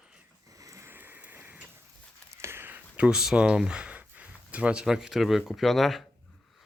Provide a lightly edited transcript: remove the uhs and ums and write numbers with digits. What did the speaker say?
Tu są dwa cielaki, które były kupione.